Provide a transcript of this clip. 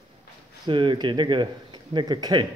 是给那个 Ken。